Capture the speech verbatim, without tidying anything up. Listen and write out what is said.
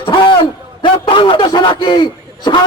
যে বাংলাদেশে নাকি।